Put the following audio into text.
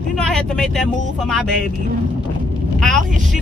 You know I had to make that move for my baby. All his shit.